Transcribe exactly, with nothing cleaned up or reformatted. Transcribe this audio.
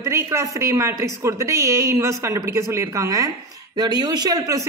Three cross three matrix கொடுத்துட்டு A inverse கண்டுபிடிக்க சொல்லியிருக்காங்க. இதோட யூஷுவல்.